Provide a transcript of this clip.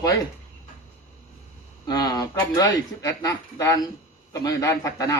ไป กำไร11นะด้านกำไรด้านพัฒนา